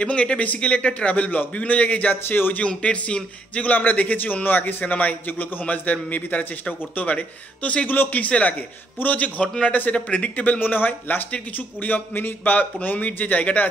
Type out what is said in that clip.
এবং এটা বেসিক্যালি একটা ট্রাভেল ব্লগ, বিভিন্ন জায়গায় যাচ্ছে, ওই যে উটের সিন যেগুলো আমরা দেখেছি অন্য আগে সিনেমায়, যেগুলোকে হোমাজ দেওয়ার মেবি তারা চেষ্টাও করতেও পারে, তো সেইগুলো ক্লিশে লাগে। পুরো যে ঘটনাটা সেটা প্রেডিক্টেবল মনে হয়। লাস্টের কিছু 20 মিনিট বা 15 মিনিট যে জায়গাটা।